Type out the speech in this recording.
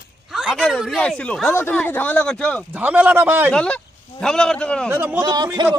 আগে নিয়ে আসছিল। দাদা, তুমি কি ঝামেলা করছো? ঝামেলা না ভাই। তাহলে ঝামেলা করছো কেন? দাদা, মধু তুমি।